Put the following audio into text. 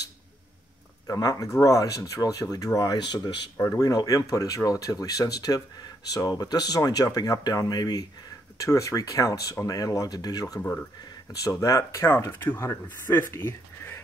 I'm out in the garage and it's relatively dry, so this Arduino input is relatively sensitive. So, but this is only jumping up down maybe 2 or 3 counts on the analog to digital converter. And so that count of 250